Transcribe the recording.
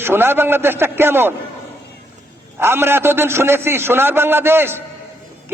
সোনার বাংলাদেশটা কেমন? আমরা এতদিন শুনেছি সোনার বাংলাদেশ।